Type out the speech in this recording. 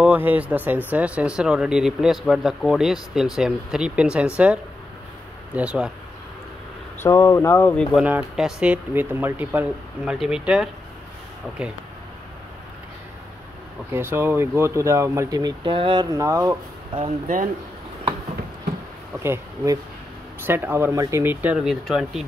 Here's the sensor. Sensor already replaced, but the code is still same, 3-pin sensor, this one. So now we're gonna test it with multiple multimeter. Okay, so we go to the multimeter now, and then okay, we set our multimeter with 20